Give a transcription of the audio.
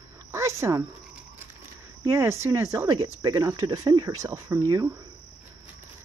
Awesome. Yeah, as soon as Zelda gets big enough to defend herself from you.